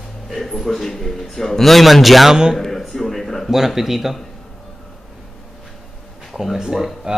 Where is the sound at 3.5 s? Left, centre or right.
Centre.